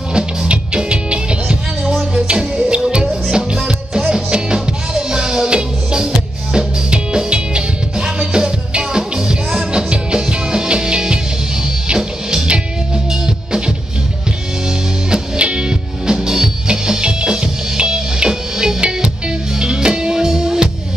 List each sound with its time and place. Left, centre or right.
0.1 s music: centre
1.9 s music: centre
2.2 s music: centre
15.0 s music: centre